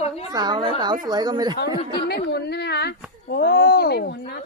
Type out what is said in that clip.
สาวอะไรสาวสวยก็ไม่ได้ ของลุงจิมไม่หมุนใช่ไหมคะ โอ้ ของลุงจิมไม่หมุนเนาะ